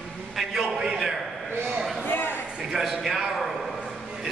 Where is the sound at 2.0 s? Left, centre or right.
Left.